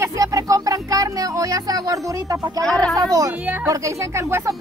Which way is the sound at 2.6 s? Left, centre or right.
Centre.